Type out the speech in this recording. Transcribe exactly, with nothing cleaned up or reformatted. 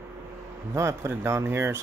Now I put it down here.